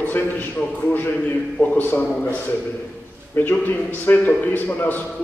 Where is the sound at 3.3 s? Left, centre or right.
Left.